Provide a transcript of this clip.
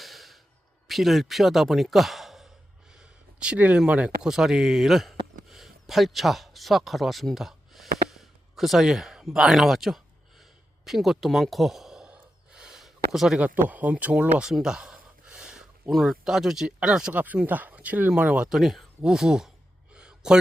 비를 피하다 보니까 7일 만에 고사리를 8차 수확하러 왔습니다. 그 사이에 많이 나왔죠? 핀 것도 많고 고사리가 또 엄청 올라왔습니다. 오늘 따주지 않을 수가 없습니다. 7일 만에 왔더니 우후.